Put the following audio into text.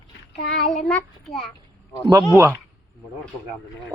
ബബ്ബുവാ.